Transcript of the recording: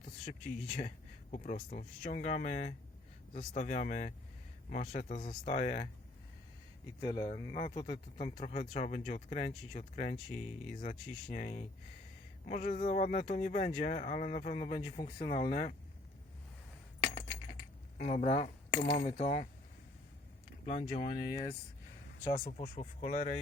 To szybciej idzie po prostu. Ściągamy, zostawiamy, manszeta zostaje i tyle. No tutaj to tam trochę trzeba będzie odkręcić, odkręci i zaciśnie i może za ładne to nie będzie, ale na pewno będzie funkcjonalne. Dobra, to mamy to. Plan działania jest. Czasu poszło w cholerę.